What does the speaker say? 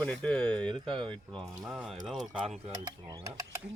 பண்ணிவிட்டு எதுக்காக வெயிட் பண்ணுவாங்கன்னா, ஏதாவது ஒரு காரணத்துக்காக வெயிட் பண்ணுவாங்க.